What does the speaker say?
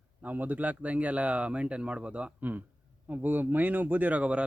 ನಾವು ಮದುಗ್ಲಾಕ್ದಂಗೆ ಎಲ್ಲ ಮೇಂಟೈನ್ ಮಾಡ್ಬೋದು. ಮೈನು ಬೂದಿ ರೋಗ ಬರಲ್ಲ.